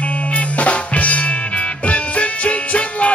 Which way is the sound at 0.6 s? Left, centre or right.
Left.